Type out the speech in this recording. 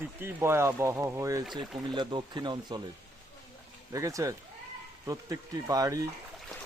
কি ভয়াবহ হয়েছে কুমিল্লা দক্ষিণ অঞ্চলে, দেখেছেন? প্রত্যেকটি বাড়ি।